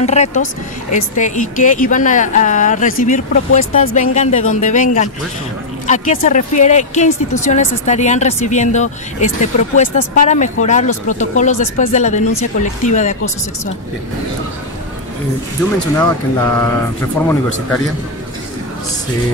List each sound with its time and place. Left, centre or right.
0.0 s speech: centre
16.0 s speech: centre